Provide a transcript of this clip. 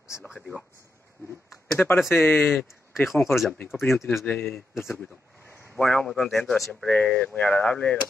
Es el objetivo. ¿Qué te parece Gijón Horse Jumping? ¿Qué opinión tienes del circuito? Bueno, muy contento, siempre es muy agradable. El otro